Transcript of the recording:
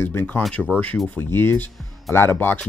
Has been controversial for years. A lot of boxing